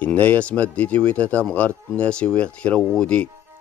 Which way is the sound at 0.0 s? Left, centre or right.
Left.